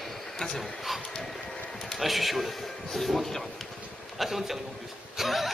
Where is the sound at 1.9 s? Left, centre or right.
Centre.